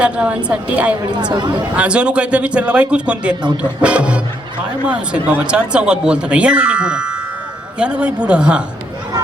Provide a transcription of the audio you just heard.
रावांसाठी आई वडील सोडले. हा, जणू काही त्या बिचाराला बायकोच कोण देत नव्हतं. काय माणूस आहेत बाबा, चार चौघात बोलतात. या वहिनी पुढं, या ना बाई पुढं. हा.